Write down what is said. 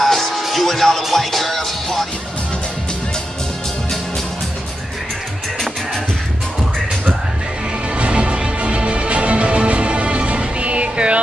You and all the white girls party.